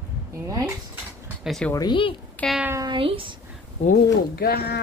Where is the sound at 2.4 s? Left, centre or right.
Left.